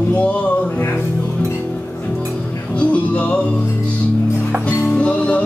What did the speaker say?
One who loves.